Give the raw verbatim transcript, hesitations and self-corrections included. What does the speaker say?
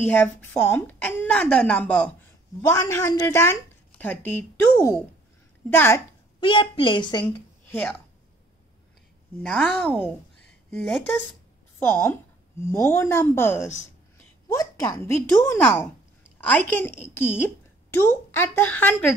We have formed another number, one hundred thirty-two, that we are placing here. Now, let us form more numbers. What can we do now? I can keep two at the hundred.